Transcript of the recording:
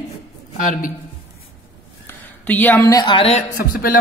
RB। तो ये हमने RA सबसे पहले।